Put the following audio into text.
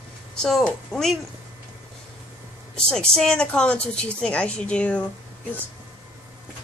So, leave, just like, say in the comments what you think I should do. Because